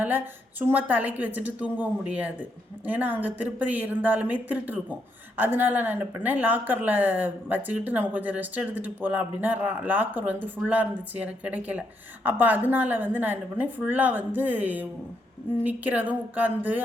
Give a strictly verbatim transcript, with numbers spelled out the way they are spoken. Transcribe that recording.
சும்மா தலைக்கு வச்சுட்டு தூங்கவும் முடியாது. ஏன்னா அங்கே திருப்பதி இருந்தாலுமே திருட்டு இருக்கும். அதனால நான் என்ன பண்ணேன், லாக்கரில் வச்சுக்கிட்டு நம்ம கொஞ்சம் ரெஸ்ட் எடுத்துகிட்டு போகலாம் அப்படின்னா லாக்கர் வந்து ஃபுல்லாக இருந்துச்சு, எனக்கு கிடைக்கல. அப்போ அதனால வந்து நான் என்ன பண்ணேன், ஃபுல்லாக வந்து நிற்கிறதும் உட்காந்து.